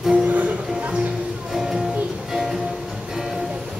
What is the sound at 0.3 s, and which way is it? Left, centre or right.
Music, right.